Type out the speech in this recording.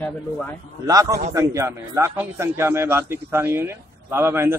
लोग आए लाखों की संख्या में, लाखों की संख्या में भारतीय किसान यूनियन बाबा महेंद्र।